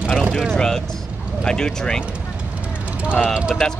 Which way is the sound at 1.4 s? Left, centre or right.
Centre.